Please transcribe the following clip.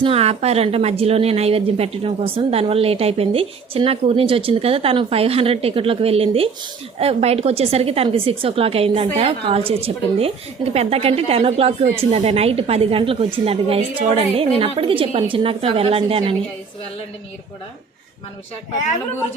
ఆపారంట మధ్యలోనే నైవేద్యం పెట్టడం కోసం, దానివల్ల లేట్ అయిపోయింది. చిన్న ఊరి నుంచి వచ్చింది కదా, తను 500 టికెట్లోకి వెళ్ళింది. బయటకు వచ్చేసరికి తనకి 6 o'clock అయిందంట, కాల్ చేసి చెప్పింది. ఇంకా పెద్ద కంటే 10 o'clock వచ్చిందంట, నైట్ 10 గంటలకు వచ్చిందంట గైస్. చూడండి, నేను అప్పటికే చెప్పాను చిన్నకతో వెళ్ళండి అని. వెళ్ళండి మీరు కూడా, మన విశాఖపట్నంలో.